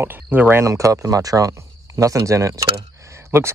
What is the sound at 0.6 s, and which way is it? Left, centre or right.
Speech, right.